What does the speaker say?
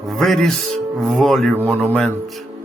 Виріс волі монумент.